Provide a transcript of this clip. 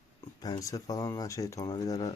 Pense falanla şey tornavidayla.